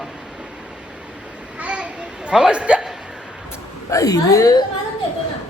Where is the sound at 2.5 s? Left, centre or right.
Right.